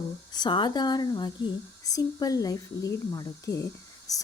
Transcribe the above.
ಸಾಧಾರಣವಾಗಿ simple life lead ಮಾಡೋಕ್ಕೆ.